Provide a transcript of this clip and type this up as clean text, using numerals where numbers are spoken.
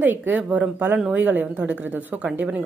குழந்தைக்கு வரும் பல நோய்களை வந்து தடுக்கிறது. ஸோ கண்டிப்பாக நீங்கள்